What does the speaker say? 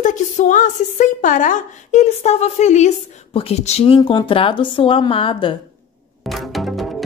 Que soasse sem parar, ele estava feliz, porque tinha encontrado sua amada.